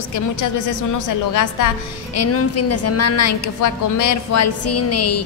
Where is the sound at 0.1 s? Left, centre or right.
Left.